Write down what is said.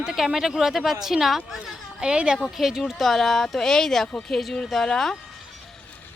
তো ক্যামেরাটা ঘোরাতে পারছি না। এই দেখো খেজুরতলা, তো এই দেখো খেজুরতলা।